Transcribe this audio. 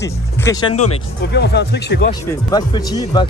Crescendo, mec. Au pire, on fait un truc, je fais quoi? Je fais back petit, back.